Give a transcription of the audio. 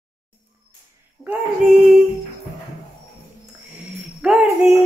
Gordi. Gordi.